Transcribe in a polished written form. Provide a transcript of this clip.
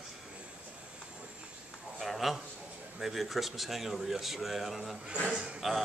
I don't know. Maybe a Christmas hangover yesterday. I don't know.